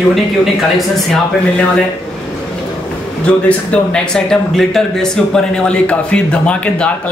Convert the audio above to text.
Unique unique collections यहाँ पे मिलने वाले हैं। जो देख सकते हो next item glitter base के ऊपर रहने वाली काफी धमाकेदार।